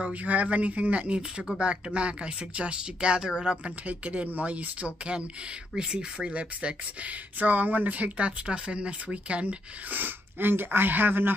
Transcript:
So if you have anything that needs to go back to MAC, I suggest you gather it up and take it in while you still can receive free lipsticks. So I'm going to take that stuff in this weekend. And I have enough.